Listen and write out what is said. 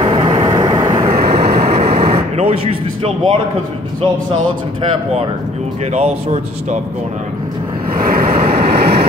And always use distilled water because there's dissolved solids in tap water. You'll get all sorts of stuff going on.